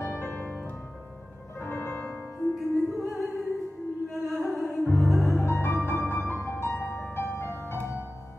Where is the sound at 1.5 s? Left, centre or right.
Left.